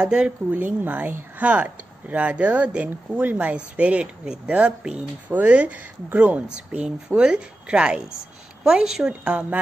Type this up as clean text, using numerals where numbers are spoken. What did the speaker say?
Rather cooling my heart, rather than cool my spirit with the painful groans, painful cries. Why should a